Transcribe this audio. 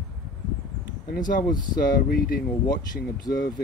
And as I was reading or watching, observing